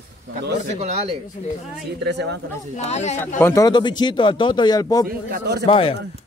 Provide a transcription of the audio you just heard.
14 con la Ale. Sí, 13 van con ese. Con todos los dos bichitos, al Toto y al Pop. Sí, 14. Vaya.